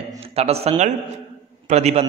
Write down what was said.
തടസ്സങ്ങൾ, പ്രതിബന്ധ.